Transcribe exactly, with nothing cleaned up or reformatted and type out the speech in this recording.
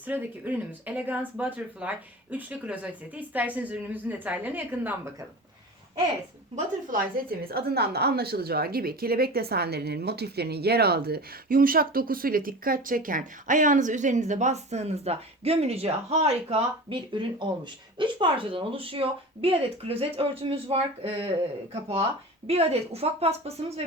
Sıradaki ürünümüz Elegance Butterfly üçlü klozet seti. İsterseniz ürünümüzün detaylarına yakından bakalım. Evet, Butterfly setimiz adından da anlaşılacağı gibi kelebek desenlerinin, motiflerinin yer aldığı, yumuşak dokusuyla dikkat çeken, ayağınızı üzerinizde bastığınızda gömüleceği harika bir ürün olmuş. Üç parçadan oluşuyor. Bir adet klozet örtümüz var, e, kapağı, bir adet ufak paspasımız ve